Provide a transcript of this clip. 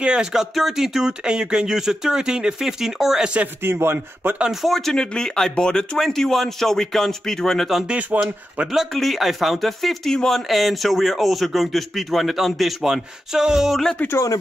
Gear has got 13 tooth and you can use a 13, a 15 or a 17 one. But unfortunately I bought a 21, so we can't speedrun it on this one. But luckily I found a 15 one and so we are also going to speedrun it on this one. So let me throw in a